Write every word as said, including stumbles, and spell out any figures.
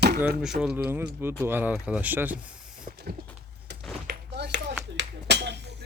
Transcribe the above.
Görmüş olduğunuz bu duvar arkadaşlar. Taş taştır işte. Bu taş.